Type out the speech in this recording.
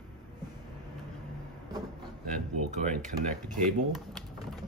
Then we'll go ahead and connect the cable.